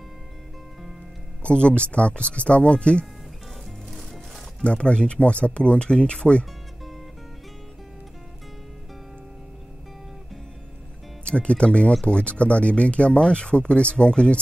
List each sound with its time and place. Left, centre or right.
1.4 s speech: left
4.6 s speech: left
11.2 s speech: left